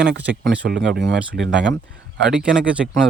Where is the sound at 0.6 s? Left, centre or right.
Right.